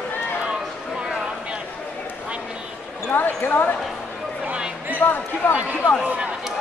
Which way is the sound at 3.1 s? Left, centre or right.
Left.